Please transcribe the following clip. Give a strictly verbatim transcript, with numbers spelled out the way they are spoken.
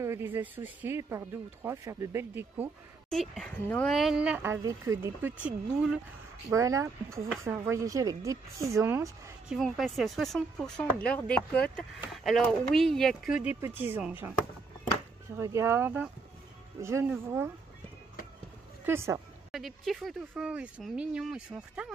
Les associer par deux ou trois, faire de belles décos. Et Noël avec des petites boules, voilà, pour vous faire voyager avec des petits anges qui vont passer à soixante pour cent de leur décote. Alors oui, il n'y a que des petits anges. Je regarde, je ne vois que ça. Des petits photophores, ils sont mignons, ils sont en retard.